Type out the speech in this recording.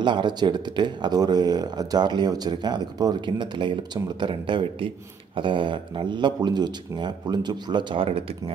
நல்லா அரைச்சி எடுத்துகிட்டு அதை ஒரு ஜார்லேயே வச்சுருக்கேன். அதுக்கப்புறம் ஒரு கிண்ணத்தில் எலுமிச்சம்பழத்தை ரெண்டாக வெட்டி அதை நல்லா புழிஞ்சு வச்சுக்கோங்க. புழிஞ்சு ஃபுல்லாக சாறு எடுத்துக்கோங்க.